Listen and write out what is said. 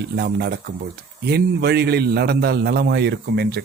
நாம் நடக்கும்போது, என் வழிகளில் நடந்தால் நலமாயிருக்கும் என்று.